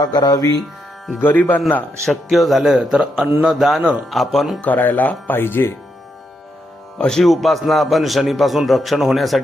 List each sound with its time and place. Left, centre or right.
0.0 s speech: left
1.2 s speech: left
2.0 s a man's voice: centre
4.6 s speech: left
5.4 s speech: left
7.0 s a man's voice: centre